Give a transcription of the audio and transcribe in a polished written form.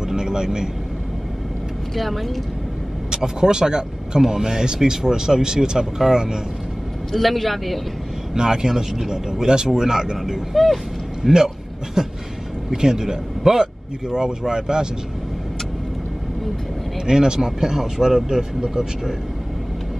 With a nigga like me. You got money? Of course I got. Come on, man. It speaks for itself. You see what type of car I'm in. Let me drive it. Nah, I can't let you do that, though. That's what we're not gonna do. No. We can't do that. But you can always ride passenger. I'm feeling it. And that's my penthouse right up there if you look up straight.